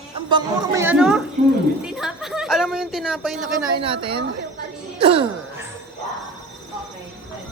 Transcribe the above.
Ang bango, may ano? Tinapay. Alam mo yung tinapay na kinain natin?